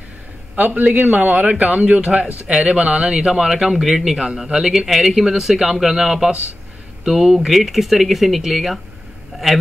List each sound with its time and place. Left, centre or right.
0.6 s a man's voice: right; by 8.7 s centre